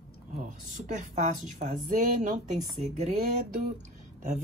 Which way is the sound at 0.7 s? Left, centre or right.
Right.